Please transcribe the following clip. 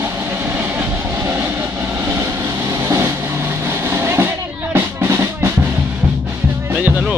Venga, salud.